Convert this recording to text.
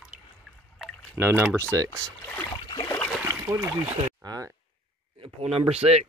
No number 6. What did you say? All right, pull number 6.